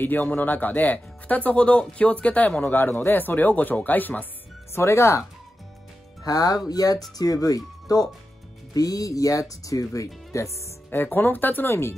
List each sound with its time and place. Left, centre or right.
0.0 s speech: left
4.7 s speech: left
6.2 s speech: left
10.9 s speech: left